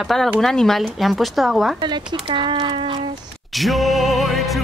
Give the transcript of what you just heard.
Para algún animal, le han puesto agua. Hola, chicas.